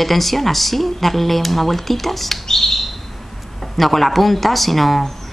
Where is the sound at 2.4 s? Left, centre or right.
Centre.